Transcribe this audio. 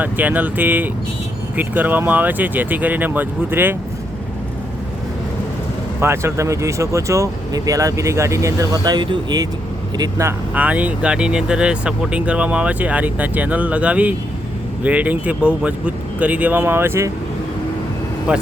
ચેનલથી fit કરવામાં આવે છે, જેથી કરીને મજબૂત રહે. પાછળ તમે જોઈ શકો છો, મેં પહેલાં પેલી ગાડીની અંદર બતાવ્યું હતું, એ જ રીતના આની ગાડીની અંદર સપોર્ટિંગ કરવામાં આવે છે. આ રીતના ચેનલ લગાવી વેલ્ડિંગથી બહુ મજબૂત કરી દેવામાં આવે છે.